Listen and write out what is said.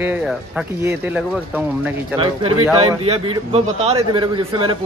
थक ये थे लगभग, तो हमने की चलो फिर भी टाइम दिया। वो बता रहे थे मेरे को, जिससे मैंने।